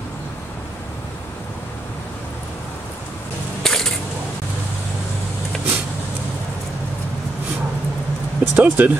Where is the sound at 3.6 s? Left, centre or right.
Centre.